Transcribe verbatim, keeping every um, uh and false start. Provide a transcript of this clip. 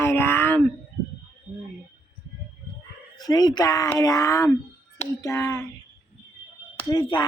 Ram Sitaram Sita Sita.